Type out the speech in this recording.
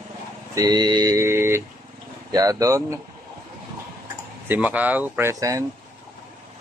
Si Adon, si Macau present.